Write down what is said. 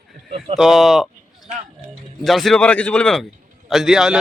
তো জার্সির ব্যাপারে কিছু বলবে নাকি? আজ দেওয়া হলো।